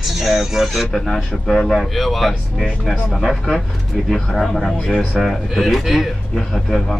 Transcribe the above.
Вот это наша была последняя остановка, где храм Рамзеса III. Я хотел вам.